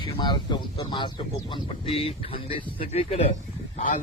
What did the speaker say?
दक्षिण महाराष्ट्र, उत्तर महाराष्ट्र, कोकणपट्टी, खानदेश सगळीकडं आज.